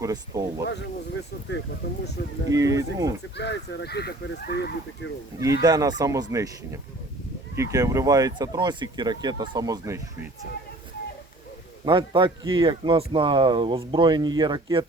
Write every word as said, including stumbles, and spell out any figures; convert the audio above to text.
Використовувати. Бажано з висоти, тому що, блядь, тросик І, ну, зацепляється, ракета перестає бути керованою. І йде на самознищення. Тільки вривається тросик, і ракета самознищується. На такі, як у нас на озброєнні є ракети.